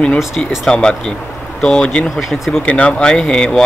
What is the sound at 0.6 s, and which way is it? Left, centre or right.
Speech, centre.